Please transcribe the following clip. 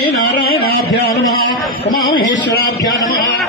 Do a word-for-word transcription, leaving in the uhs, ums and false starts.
నారాయణాభ్యా నమః, ఉమామహేశ్వరాభ్యా నమః.